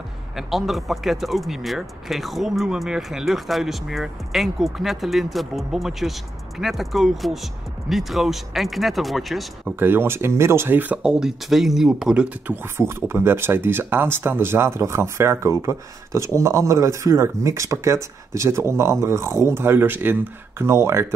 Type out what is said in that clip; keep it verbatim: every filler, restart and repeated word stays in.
En andere pakketten ook niet meer. Geen grombloemen meer, geen luchthuilers meer. Enkel knetterlinten, bonbonnetjes, knetterkogels, nitro's en knetterrotjes. Oké jongens, inmiddels heeft de Aldi twee nieuwe producten toegevoegd op hun website die ze aanstaande zaterdag gaan verkopen. Dat is onder andere het vuurwerk mixpakket. Er zitten onder andere grondhuilers in, knalerwten.